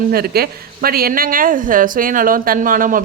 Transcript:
இருக்குது. பட் என்னங்க சுயநலம் தன்மானம்.